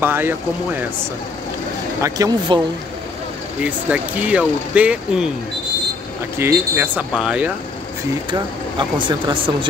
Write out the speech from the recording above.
Baia como essa. Aqui é um vão. Esse daqui é o D1. Aqui nessa baia fica a concentração de